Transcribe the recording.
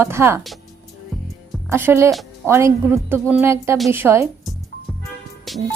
কথা আসলে অনেক গুরুত্বপূর্ণ একটা বিষয়।